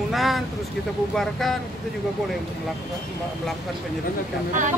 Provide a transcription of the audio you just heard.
Terus kita bubarkan, kita juga boleh untuk melakukan penyelidikan.